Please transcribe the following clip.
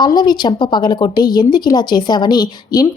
పల్లవి చెంప పగలకొట్టి ఎందుకు ఇలా చేశావని ఇంటి